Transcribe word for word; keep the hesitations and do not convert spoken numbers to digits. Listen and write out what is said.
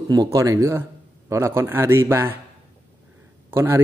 Một con này nữa, đó là con Ariba. Con Ariba.